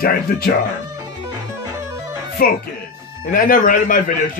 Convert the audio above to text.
Time's the charm. Focus. And I never edit my videos.